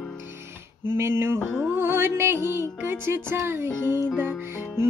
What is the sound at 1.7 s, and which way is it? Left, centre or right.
Music, right.